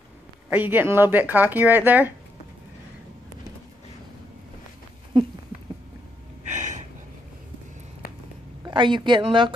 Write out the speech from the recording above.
Are you getting a little bit cocky right there? Are you getting a little